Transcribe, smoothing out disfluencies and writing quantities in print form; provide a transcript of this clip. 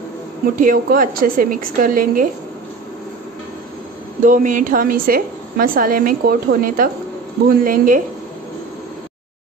मुठियों को अच्छे से मिक्स कर लेंगे। 2 मिनट हम इसे मसाले में कोट होने तक भून लेंगे।